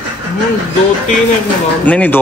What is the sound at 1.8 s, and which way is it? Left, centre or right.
Speech, centre.